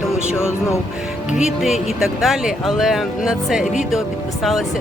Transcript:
Тому що знов квіти і так далі. Але на це відео підписалося.